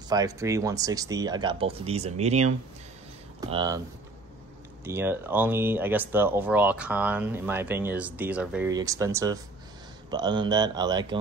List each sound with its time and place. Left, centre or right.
0.1 s speech: centre
4.8 s speech: centre